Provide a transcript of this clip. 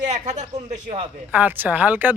1000 কম বেশি হবে। আচ্ছা, হালকা।